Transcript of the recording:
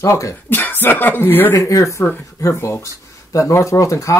Okay. So you heard it here, folks, that North Royalton